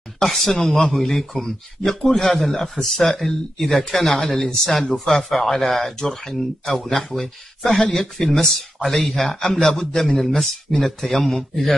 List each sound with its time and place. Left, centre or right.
0.2 s speech: centre